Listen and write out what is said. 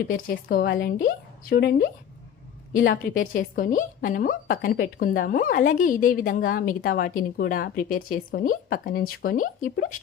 Prepare చేసుకోవాలండి. చూడండి, ఇలా ప్రిపేర్ చేసుకొని మనము పక్కన పెట్టుకుందాము. అలాగే ఇదే విధంగా మిగతా వాటిని కూడా ప్రిపేర్ చేసుకొని పక్కన ఉంచుకొని ఇప్పుడు.